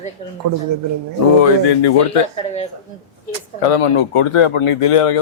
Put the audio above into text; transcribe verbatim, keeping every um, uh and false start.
కొడుకు దగ్గర ఉంది. నువ్వు ఇది నువ్వు కొడితే కదమ్మా, నువ్వు కొడితే అప్పుడు నీకు తెలియాలి కదా.